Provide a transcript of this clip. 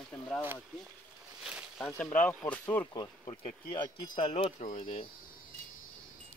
Sembrados aquí. Están sembrados por surcos, porque aquí está el otro, ¿verdad?